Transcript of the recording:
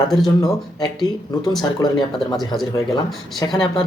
তাদের জন্য একটি নতুন সার্কুলার নিয়ে আপনাদের মাঝে হাজির হয়ে গেলাম। সেখানে আপনার